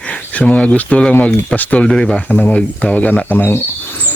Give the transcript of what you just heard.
Sa mga gusto lang magpastol diri ba, kanang magtawag anak kanang.